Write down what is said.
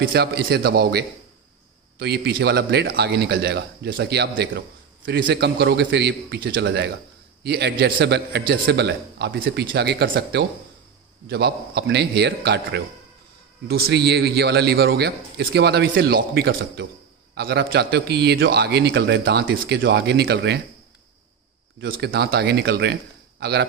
इसे आप इसे दबाओगे तो ये पीछे वाला ब्लेड आगे निकल जाएगा, जैसा कि आप देख रहे हो। फिर इसे कम करोगे फिर ये पीछे चला जाएगा। ये एडजस्टेबल है, आप इसे पीछे आगे कर सकते हो जब आप अपने हेयर काट रहे हो। दूसरी ये वाला लीवर हो गया। इसके बाद आप इसे लॉक भी कर सकते हो। अगर आप चाहते हो कि ये जो आगे निकल रहे हैं दांत, इसके जो आगे निकल रहे हैं, जो उसके दांत आगे निकल रहे हैं, अगर आप